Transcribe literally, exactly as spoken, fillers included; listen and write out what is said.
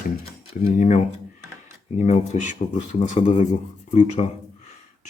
Pewnie nie miał, nie miał ktoś po prostu nasadowego klucza.